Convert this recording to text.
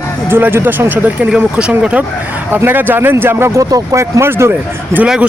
জুলাই যোদ্ধা সংসদের কেন্দ্রীয় মুখ্য সংগঠক। আপনারা জানেন যে আমরা গত কয়েক মাস ধরে জুলাই।